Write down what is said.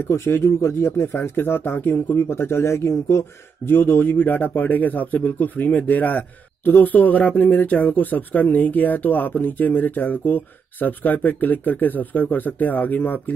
को शेयर जरूर कर दीजिए अपने फ्रेंड्स के साथ, ताकि उनको भी पता चल जाए कि उनको जियो 2 GB data per day के हिसाब से बिल्कुल फ्री में दे रहा है। तो दोस्तों अगर आपने मेरे चैनल को सब्सक्राइब नहीं किया है तो आप नीचे मेरे चैनल को सब्सक्राइब पर क्लिक करके सब्सक्राइब कर सकते हैं। आगे मैं आपके